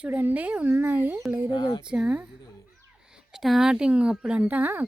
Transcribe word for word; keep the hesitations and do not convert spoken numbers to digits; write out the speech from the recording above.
చూడండి ఉన్నాయి. ఈరోజు వచ్చా స్టార్టింగ్ అప్పుడంట.